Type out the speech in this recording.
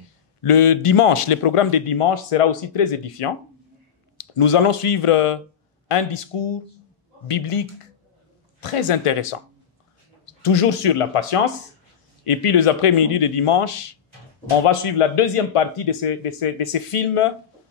Le dimanche, le programme de dimanche sera aussi très édifiant. Nous allons suivre un discours biblique très intéressant, toujours sur la patience. Et puis les après-midi de dimanche, on va suivre la deuxième partie de ces films.